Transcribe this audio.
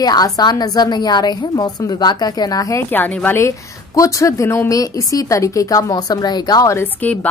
आसार नजर नहीं आ रहे हैं। मौसम विभाग का कहना है कि आने वाले कुछ दिनों में इसी तरीके का मौसम रहेगा और इसके